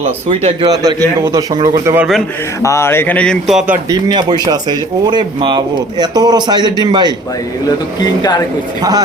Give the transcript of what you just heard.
Sweet এক জোড়া আপনার কিং কবুতর সংগ্রহ করতে পারবেন। আর এখানে কিন্তু আপনার ডিম নিয়ে বসে আছে। ওরে মা, এত বড় সাইজের ডিম ভাই। ভাই, এগুলো তো কিং কারে কইছে।